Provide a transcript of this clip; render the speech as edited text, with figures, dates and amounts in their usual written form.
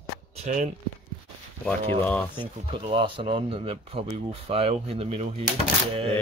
10. Lucky last. I think we'll put the last one on and that probably will fail in the middle here. Yeah.